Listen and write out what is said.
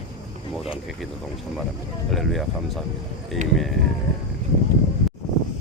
모두 함께 기도 동참 바랍니다. 할렐루야, 감사합니다. 에이멘.